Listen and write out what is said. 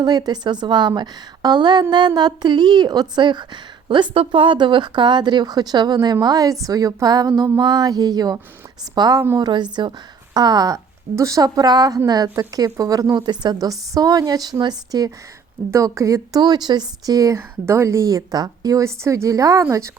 Поділитися з вами, але не на тлі оцих листопадових кадрів, хоча вони мають свою певну магію з паморозю, а душа прагне таки повернутися до сонячності, до квітучості, до літа. І ось цю діляночку.